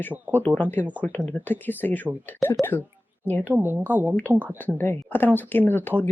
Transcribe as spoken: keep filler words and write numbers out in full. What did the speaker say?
좋고 노란 피부 cool tone들은 특히 쓰기 좋을 듯. 투투. 얘도 뭔가 warm tone 같은데 파데랑 섞이면서 더.